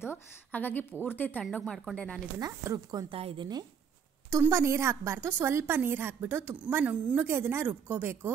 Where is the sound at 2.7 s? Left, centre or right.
Right.